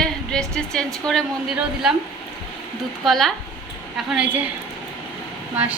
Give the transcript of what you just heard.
Dress trace change করে মন্দিরেও দিলাম দুধ কলা। এখন এই যে মা।